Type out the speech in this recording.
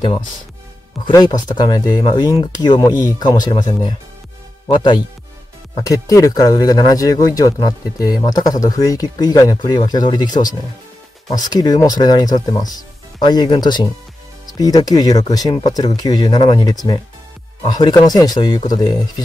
てます。フライパス高めで、ウイング起用もいいかもしれませんね。ワタイ。決定力から上が75以上となってて、高さとフリーキック以外のプレーは一通りできそうですね。スキルもそれなりに揃ってます。アイエグントシン。スピード96、瞬発力97の2列目。アフリカの選手ということで、フィ